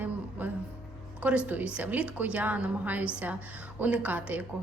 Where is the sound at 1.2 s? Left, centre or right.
Centre.